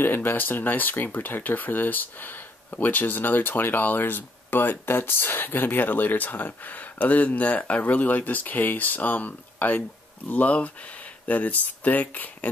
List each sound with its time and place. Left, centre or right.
0.0 s speech: left